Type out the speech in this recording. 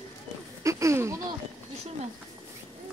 Bunu düşürme.